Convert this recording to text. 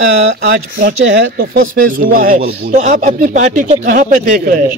आज पहुंचे हैं, तो फर्स्ट फेज हुआ है, तो आप अपनी पार्टी को कहाँ पे देख रहे हैं?